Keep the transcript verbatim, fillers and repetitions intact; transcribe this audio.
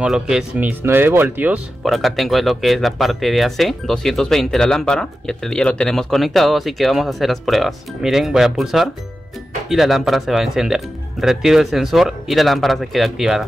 Lo que es mis nueve voltios. Por acá tengo lo que es la parte de A C, doscientos veinte la lámpara, ya, te, ya lo tenemos conectado, así que vamos a hacer las pruebas. Miren, voy a pulsar y la lámpara se va a encender. Retiro el sensor y la lámpara se queda activada.